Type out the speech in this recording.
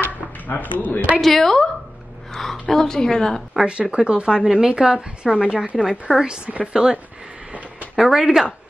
Absolutely. I do? I love to hear that. I just did a quick little 5-minute makeup, throw on my jacket and my purse. I got to fill it. And we're ready to go.